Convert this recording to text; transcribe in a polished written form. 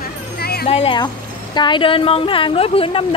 ได้แล้ว กายเดินมองทางด้วยพื้นดำ